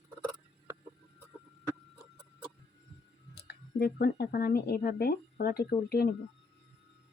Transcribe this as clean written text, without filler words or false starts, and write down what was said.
দেখুন, এখন আমি এইভাবে কলাটিকে উল্টিয়ে নিব।